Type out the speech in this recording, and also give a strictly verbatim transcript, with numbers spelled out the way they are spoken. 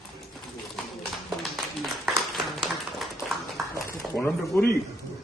প্রণামটা করি।